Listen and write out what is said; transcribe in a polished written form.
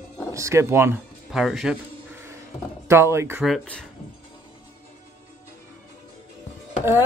Skip one, Pirate Ship. Darklake Crypt.